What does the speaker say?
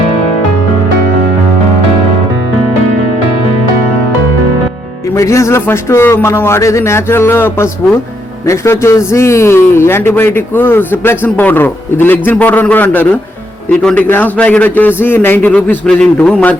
ఈ మెడిసిన్స్లో ఫస్ట్ మనం వాడేది న్యాచురల్ పసుపు. నెక్స్ట్ వచ్చేసి యాంటీబయాటిక్ సిప్లెక్సిన్ పౌడర్, ఇది లెగ్జిన్ పౌడర్ అని కూడా అంటారు. ఇది 20 గ్రామ్స్ ప్యాకెట్ వచ్చేసి 90 రూపీస్ ప్రెజెంట్.